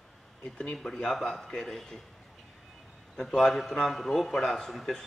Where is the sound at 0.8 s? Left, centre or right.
Centre.